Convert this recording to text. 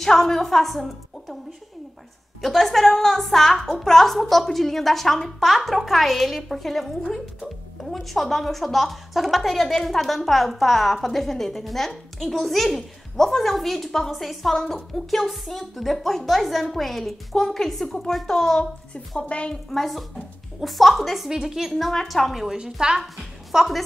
Xiaomi eu faço... Oh, tem um bicho aqui, meu parceiro. Eu tô esperando lançar o próximo topo de linha da Xiaomi pra trocar ele, porque ele é muito, muito xodó, meu xodó. Só que a bateria dele não tá dando pra defender, tá entendendo? Inclusive, vou fazer um vídeo pra vocês falando o que eu sinto depois de 2 anos com ele. Como que ele se comportou, se ficou bem. Mas o foco desse vídeo aqui não é a Xiaomi hoje, tá? O foco desse